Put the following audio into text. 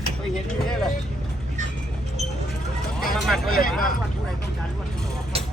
ไปเห็นอยู่นี่เลย มามัดไว้เลย